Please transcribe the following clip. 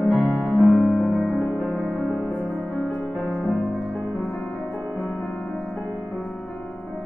(no speech)